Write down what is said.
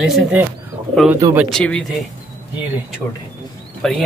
से थे और वो दो बच्चे भी थे, ये रहे छोटे। और ये।